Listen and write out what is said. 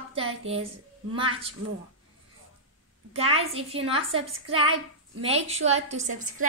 There's much more. Guys, if you're not subscribed, make sure to subscribe.